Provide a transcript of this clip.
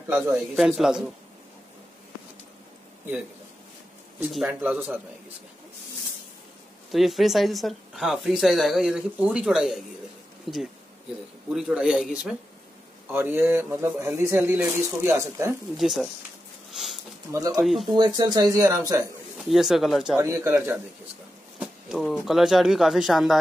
Palazzo आएगी इसके साथ में। Pant palazzo. ये देखिए सर, इसका जी। पैंट प्लाजो साथ में आएगी इसके। तो ये फ्री साइज है सर? हाँ, फ्री साइज आएगा। ये देखिए पूरी चौड़ाई आएगी, ये देखिए, जी। ये देखिए पूरी चौड़ाई आएगी इसमें। और ये मतलब हेल्दी से हेल्दी लेडीज को भी आ सकता है, जी सर। तो मतलब up to 2XL size ये आराम से आएगा ये। ये इसका कलर चार्ट है। और ये कलर चार्ट देखिए इसका। तो कलर चार्ट भी काफ़ी शानदार।